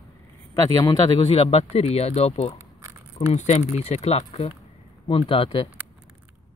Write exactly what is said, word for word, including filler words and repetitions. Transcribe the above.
In pratica montate così la batteria e dopo con un semplice clac montate.